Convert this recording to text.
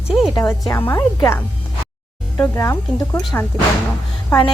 এটা হচ্ছে আমার গ্রাম, ছোট্ট গ্রাম কিন্তু খুব শান্তিপূর্ণ।